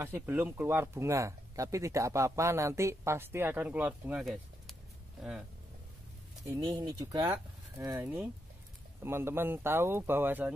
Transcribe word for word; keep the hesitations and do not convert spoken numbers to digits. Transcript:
Masih belum keluar bunga, tapi tidak apa-apa, nanti pasti akan keluar bunga guys. Nah, ini ini juga. Nah, ini teman-teman tahu bahwasanya.